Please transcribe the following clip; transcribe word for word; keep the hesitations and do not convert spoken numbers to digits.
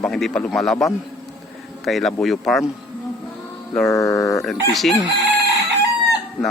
Habang hindi pa lumalaban kay Labuyo Farm Lure and Fishing.